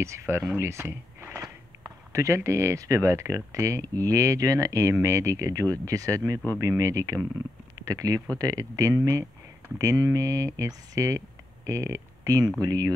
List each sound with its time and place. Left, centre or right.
0.0 s speech: right